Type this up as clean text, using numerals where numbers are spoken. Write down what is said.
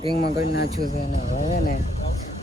પેકિંગમાં કરી નાખ્યું છે અને હવે છે ને.